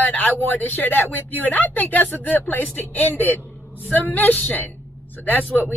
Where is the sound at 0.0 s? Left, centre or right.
Left.